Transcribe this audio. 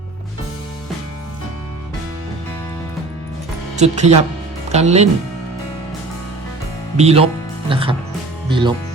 จุดขยับการเล่น B ลบนะครับ B ลบ